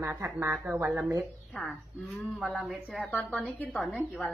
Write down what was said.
มาถัดมาก็วันละเม็ด ค่ะ วันละเม็ดใช่ไหมคะตอนนี้กินต่อเนื่องกี่วัน